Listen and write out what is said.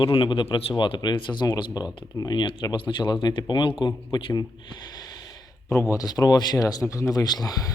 Не буде працювати, прийдеться знову розбирати. Думаю, ні, треба спочатку знайти помилку, потім пробувати. Спробував ще раз, не вийшло.